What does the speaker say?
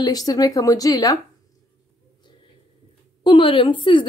Yerleştirmek amacıyla. Umarım siz de